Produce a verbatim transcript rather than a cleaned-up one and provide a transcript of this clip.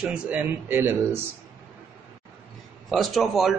In A levels. First of all,